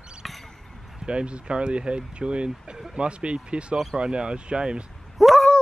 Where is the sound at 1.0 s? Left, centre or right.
Right.